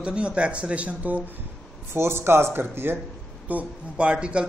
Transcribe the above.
तो नहीं होता, एक्सेलरेशन तो फोर्स काज करती है। तो पार्टिकल।